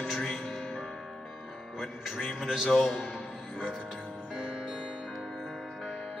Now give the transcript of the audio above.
Dream when dreaming is all you ever do.